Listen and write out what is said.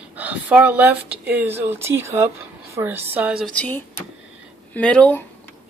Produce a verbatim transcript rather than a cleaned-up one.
Far left is a teacup for size of tea. Middle